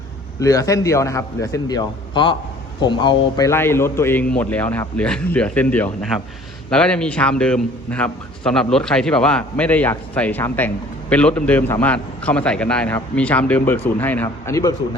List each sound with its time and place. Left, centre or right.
0.3 s a man's voice: centre